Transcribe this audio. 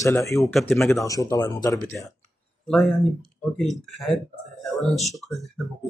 رسالة إيه، وكابتن ماجد عاشور طبعا المدرب بتاعك؟ والله يعني بوجه الاتحاد اولا الشكر ان إحنا موجودين.